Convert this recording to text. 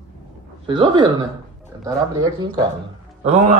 Vocês ouviram, né? Tentaram abrir aqui em casa. Mas vamos lá.